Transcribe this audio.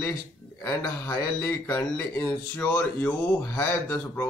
And highly kindly ensure you have the.